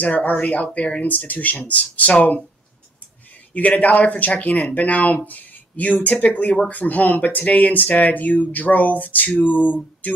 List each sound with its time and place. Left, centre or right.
0.0 s speech: left
3.5 s speech: left
9.7 s a sound: left